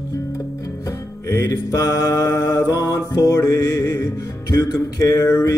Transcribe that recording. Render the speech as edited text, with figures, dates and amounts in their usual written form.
85 on 40, Tucumcari.